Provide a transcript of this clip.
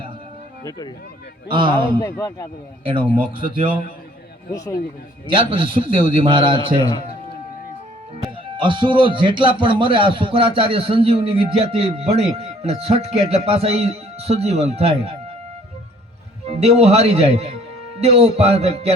આમ એનો મોક્ષ થયો. ત્યાર પછી સુખદેવજી મહારાજ છે. અસુરો જેટલા પણ મરે, આ શુક્રાચાર્ય સંજીવની વિદ્યાથી ભણી અને છટકે એટલે પાછા એ સજીવન થાય. દેવો હારી જાય, દેવો પાસે.